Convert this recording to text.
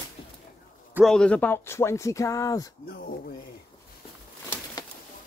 Bro, there's about 20 cars. No way.